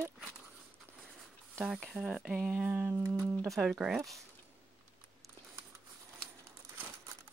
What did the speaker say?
Die cut and a photograph.